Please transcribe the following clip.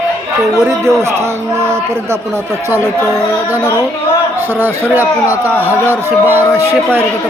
ते वरील देवस्थानपर्यंत आपण आता चालत जाणार आहोत. सरासरी आपण आता 1000 ते 1200 पायऱ्या आता.